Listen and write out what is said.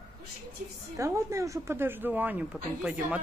Пошлите все. Да ладно, я уже подожду Аню, потом пойдем.